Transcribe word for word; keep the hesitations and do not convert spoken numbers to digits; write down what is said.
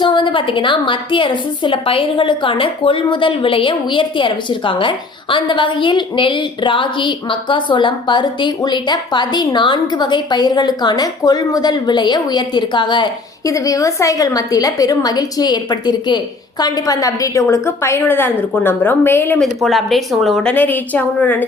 So வந்து பார்த்தீங்கன்னா மத்திய அரசு சில பயிர்களுக்கான கொள்முதல் விலையை உயர்த்தி அறிவிச்சிருக்காங்க. அந்த வகையில் நெல், ராகி, மக்காசோளம், பருத்தி உள்ளிட்ட பதினான்கு வகை பயிர்களுக்கான கொள்முதல் விலையை உயர்த்தியிருக்காங்க. இது விவசாயிகள் மத்தியில பெரும் மகிழ்ச்சியை ஏற்படுத்தியிருக்கு. கண்டிப்பா அந்த அப்டேட் உங்களுக்கு பயனுள்ளதாக இருந்திருக்கும் நம்புறோம். மேலும் இது போல அப்டேட்ஸ் உங்களை உடனே ரீச் ஆகணும்னு.